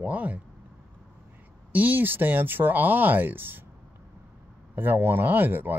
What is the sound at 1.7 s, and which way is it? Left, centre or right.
Speech, right.